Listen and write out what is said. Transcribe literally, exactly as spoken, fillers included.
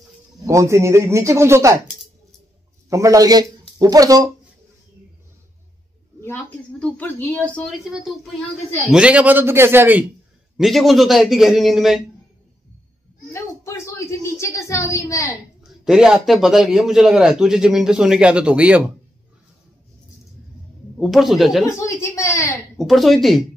कौन सी नींद है? नीचे कौन सोता है कंबल डाल के? ऊपर सो। यहाँ कैसे? मैं तो ऊपर ये सो रही थी, मैं तो ऊपर यहाँ कैसे आई? मुझे क्या पता तू कैसे आ गई। नीचे कौन सोता है इतनी गहरी नींद में? मैं ऊपर सोई थी, नीचे कैसे आ गई मैं? तेरी आदतें बदल गई है मुझे लग रहा है, तुझे जमीन पे सोने की आदत हो गई अब। ऊपर सो जा चल। ऊपर सोई थी मैं। ऊपर सोई थी।